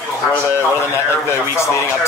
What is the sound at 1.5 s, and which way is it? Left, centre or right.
Speech, left.